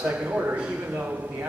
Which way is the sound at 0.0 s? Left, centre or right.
Right.